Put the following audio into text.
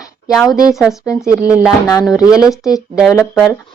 ಯಾವುದೇ ಸಸ್ಪೆನ್ಸ್ ಇರಲಿಲ್ಲ. ನಾನು real estate developer.